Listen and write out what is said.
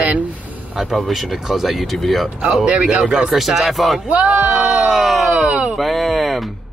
I probably shouldn't have closed that YouTube video. Oh, there we go. Kirsten's iPhone. Whoa! Oh, bam.